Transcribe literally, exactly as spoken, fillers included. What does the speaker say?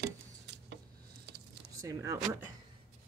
Same outlet.